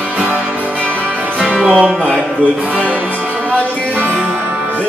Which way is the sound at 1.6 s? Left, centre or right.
Centre.